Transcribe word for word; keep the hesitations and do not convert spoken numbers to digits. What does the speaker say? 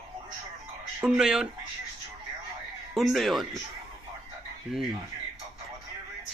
উন্নয়ন, উন্নয়ন। হুম।